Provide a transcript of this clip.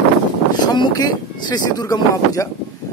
সম্মুখে শ্রী শ্রী দুর্গা মহাপূজা।